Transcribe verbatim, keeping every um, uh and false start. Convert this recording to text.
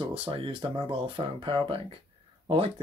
Source, I used a mobile phone power bank. I like